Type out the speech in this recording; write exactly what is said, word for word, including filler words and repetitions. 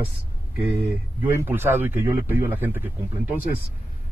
Que yo he impulsado y que yo le he pedido a la gente que cumpla. Entonces,